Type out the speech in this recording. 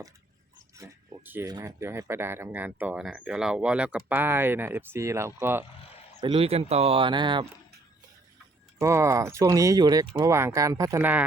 นะโอเคนะเดี๋ยวให้ป้าดาทำงานต่อนะ เดี๋ยวเราว่าแล้วกับป้ายนะ FC เราก็ ไปลุยกันต่อนะครับ ก็ช่วงนี้อยู่ในระหว่างการพัฒนา